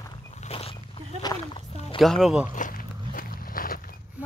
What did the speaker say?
كهرباء ولا محصاه؟ كهرباء.